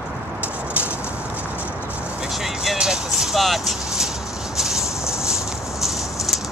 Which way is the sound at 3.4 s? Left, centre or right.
Centre.